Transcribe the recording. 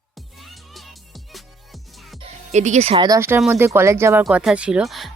এদিকে 10:30টার মধ্যে কলেজ যাওয়ার কথা ছিল।